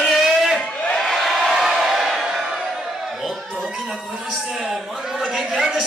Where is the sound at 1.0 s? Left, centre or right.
Centre.